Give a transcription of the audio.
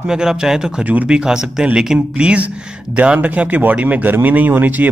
में अगर आप चाहें तो खजूर भी खा सकते हैं, लेकिन प्लीज ध्यान रखें आपकी बॉडी में गर्मी नहीं होनी चाहिए।